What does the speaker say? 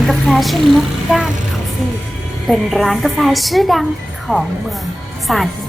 กาแฟชื่อ Moka Coffee เป็นร้านกาแฟชื่อดังของเมืองซาน